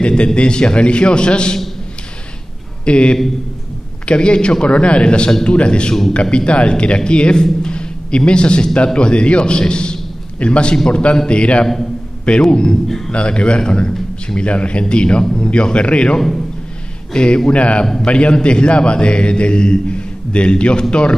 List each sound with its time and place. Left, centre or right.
0.0 s a man's voice: left
2.8 s a man's voice: left
7.6 s a sound: left
8.3 s a man's voice: left
12.8 s a man's voice: centre
13.1 s a man's voice: left
16.2 s a man's voice: centre
17.1 s a man's voice: left